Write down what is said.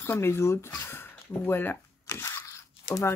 Comme les autres. Voilà. On va